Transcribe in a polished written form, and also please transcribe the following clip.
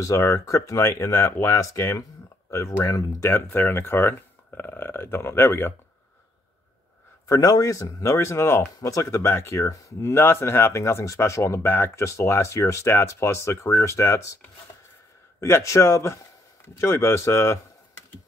Our kryptonite in that last game. A random dent there in the card. I don't know. There we go. For no reason. No reason at all. Let's look at the back here. Nothing happening. Nothing special on the back. Just the last year of stats plus the career stats. We got Chubb, Joey Bosa,